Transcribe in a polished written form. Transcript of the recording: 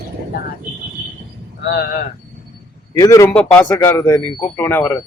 எது ரொம்ப பாசக்காரது? நீங்க கூப்பிட்ட உடனே வர்றது?